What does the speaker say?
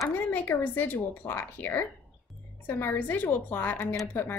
I'm going to make a residual plot here. So my residual plot, I'm going to put my